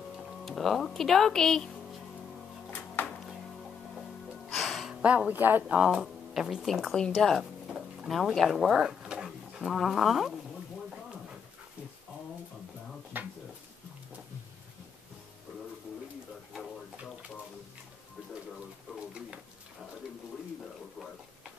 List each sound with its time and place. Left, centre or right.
0.5 s speech: centre
3.0 s music: left
4.5 s music: centre
5.0 s speech: centre
5.8 s speech: centre
7.7 s drawer open or close: centre
9.7 s speech: centre
13.1 s a sound: right